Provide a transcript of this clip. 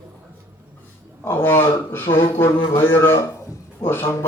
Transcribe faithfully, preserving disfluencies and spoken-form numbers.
আমার সহকর্মী ভাইয়েরা ও সাংবাদিক।